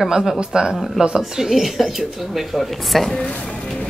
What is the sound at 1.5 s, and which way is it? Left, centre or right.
Speech, centre.